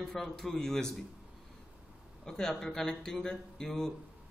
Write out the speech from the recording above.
From through USB. Okay, after connecting that, you